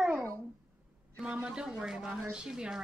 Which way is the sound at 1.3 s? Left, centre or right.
Centre.